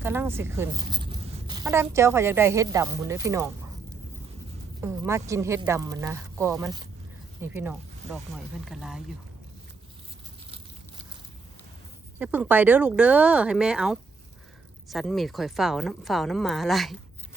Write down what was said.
กำลังสิขึ้น มาดามแจ๋วเขาอยากได้เห็ดดำพุ่นเด้อพี่น้อง เออมากินเห็ดดำมันนะกอมัน นี่พี่น้องดอกหน่อยเพิ่นก็หลายอยู่ อย่าเพิ่งไปเด้อลูกเด้อให้แม่เอา สันมีดข่อยฝ่าวน้ำฝ่าวน้ำหมาหลาย